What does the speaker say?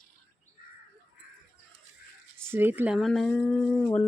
Sweet lemon.